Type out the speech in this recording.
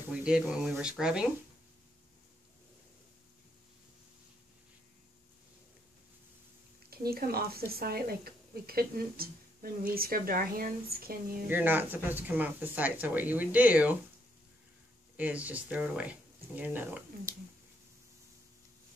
We did when we were scrubbing. Can you come off the site like we couldn't when we scrubbed our hands? Can you? You're not supposed to come off the site, so what you would do is just throw it away and get another one. Okay.